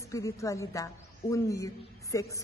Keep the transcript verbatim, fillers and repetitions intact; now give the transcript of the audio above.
Espiritualidade, unir sexualidade.